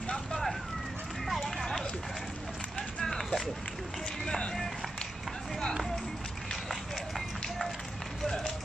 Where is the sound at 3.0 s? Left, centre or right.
Centre.